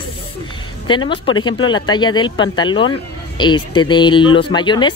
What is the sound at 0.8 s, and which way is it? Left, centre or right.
Speech, centre.